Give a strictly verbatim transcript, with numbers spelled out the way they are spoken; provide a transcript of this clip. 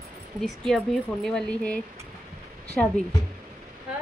जिसकी अभी होने वाली है शादी।